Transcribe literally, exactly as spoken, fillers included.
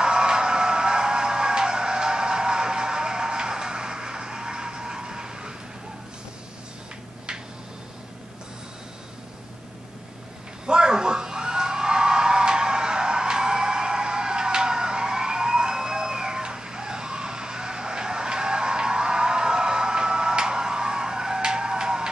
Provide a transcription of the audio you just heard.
Firework.